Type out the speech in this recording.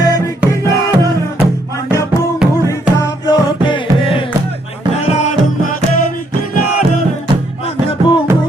ദേവിക്ക് ഞാനൊരു മഞ്ഞപ്പൂങ്കുറി ചാർത്തോട്ടെ. മഞ്ഞളാടുന്ന ദേവിക്ക് ഞാനൊരു മഞ്ഞപ്പൂങ്കുറി.